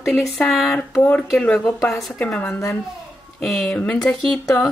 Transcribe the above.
Utilizar porque luego pasa que me mandan mensajitos.